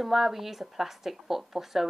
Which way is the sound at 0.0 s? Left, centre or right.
Centre.